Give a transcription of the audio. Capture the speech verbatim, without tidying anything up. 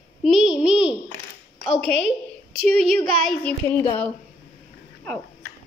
Me, me. Okay, two you guys, you can go. Oh.